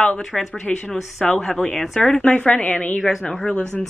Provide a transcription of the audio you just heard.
The transportation was so heavily answered. My friend Annie, you guys know her, lives in